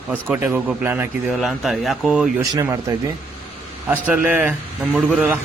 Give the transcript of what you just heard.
ಹೊಸಕೋಟೆಗೆ ಹೋಗೋ ಪ್ಲ್ಯಾನ್ ಹಾಕಿದೀವಲ್ಲ ಅಂತ ಯಾಕೋ ಯೋಚನೆ ಮಾಡ್ತಾ ಇದ್ವಿ. ಅಷ್ಟರಲ್ಲೇ ನಮ್ಮ ಹುಡುಗರೆಲ್ಲ.